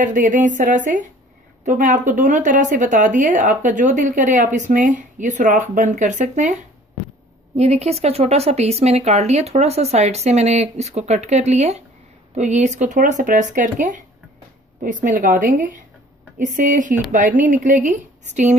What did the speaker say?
दे दें इस तरह से। तो मैं आपको दोनों तरह से बता दिए, आपका जो दिल करे आप इसमें ये सुराख बंद कर सकते हैं। ये देखिए इसका छोटा सा पीस मैंने काट लिया, थोड़ा सा साइड से मैंने इसको कट कर लिया। तो ये इसको थोड़ा सा प्रेस करके तो इसमें लगा देंगे, इससे हीट बाहर नहीं निकलेगी, स्टीम।